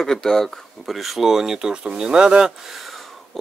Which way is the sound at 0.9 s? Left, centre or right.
Centre.